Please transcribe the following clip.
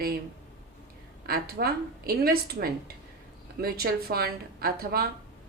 ಅಥವಾ investment, mutual fund ಅಥವಾ.